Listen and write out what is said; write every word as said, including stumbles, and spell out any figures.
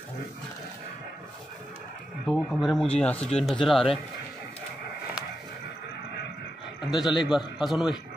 दो कमरे मुझे यहाँ से जो है नज़र आ रहे हैं। अंदर चले एक बार। हाँ सोनू भाई।